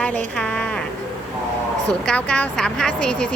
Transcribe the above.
ได้เลยค่ะ 09935444